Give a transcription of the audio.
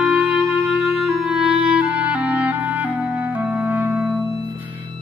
(no speech)